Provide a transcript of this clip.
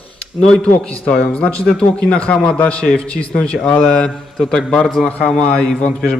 No i tłoki stoją. Znaczy te tłoki na chama da się je wcisnąć, ale to tak bardzo na chama i wątpię, żeby